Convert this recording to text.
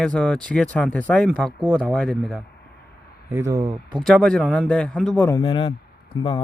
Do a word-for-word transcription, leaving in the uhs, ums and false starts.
에서 지게차한테 사인 받고 나와야 됩니다. 여기도 복잡하진 않은데 한두 번 오면은 금방.